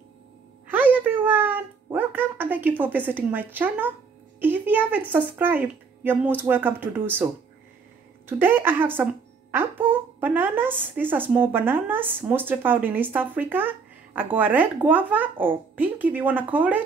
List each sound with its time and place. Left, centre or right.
0.7 s a sound: centre
2.8 s speech: centre
8.3 s speech: centre